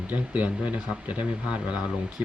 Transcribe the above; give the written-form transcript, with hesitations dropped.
แจ้งเตือนด้วยนะครับ จะได้ไม่พลาดเวลาลงคลิป